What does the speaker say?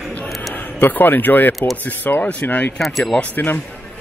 But I quite enjoy airports this size, you know, you can't get lost in them.